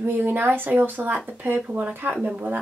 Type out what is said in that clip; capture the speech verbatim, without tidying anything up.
Really nice. I also like the purple one. I can't remember what that